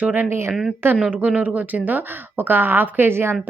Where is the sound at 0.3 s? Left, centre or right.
Right.